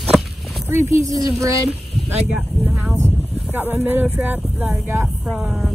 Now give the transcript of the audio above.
Three pieces of bread I got in the house. Got my minnow trap that I got from